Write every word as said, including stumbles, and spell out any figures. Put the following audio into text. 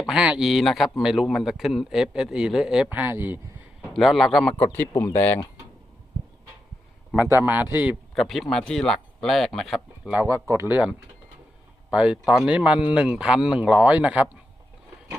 ห้า อี นะครับ ไม่รู้มันจะขึ้น F S E หรือ เอฟ ห้า อี แล้วเราก็มากดที่ปุ่มแดง มันจะมาที่กระพริบมาที่หลักแรกนะครับ เราก็กดเลื่อน ไปตอนนี้มัน หนึ่งพันหนึ่งร้อย นะครับ